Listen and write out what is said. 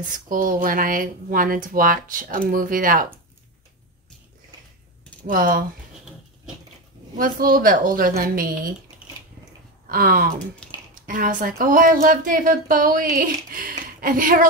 School when I wanted to watch a movie that, well, was a little bit older than me. And I was like, oh, I love David Bowie. And they were